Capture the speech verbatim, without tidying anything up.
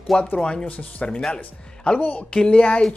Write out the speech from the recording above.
Cuatro años en sus terminales, algo que le ha hecho